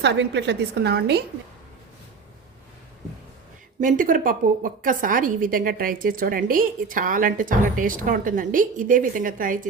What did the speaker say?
Serving ప్లేట్లో తీసుకుందామండి. మెంతికూర పప్పు ఒక్కసారి ఈ విధంగా ట్రై చేసి చూడండి, చాలా అంటే చాలా టేస్ట్గా ఉంటుందండి. ఇదే విధంగా ట్రై.